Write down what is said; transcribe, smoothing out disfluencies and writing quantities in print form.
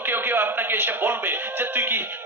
কেউ কেউ আপনাকে এসে বলবে যে তুই কি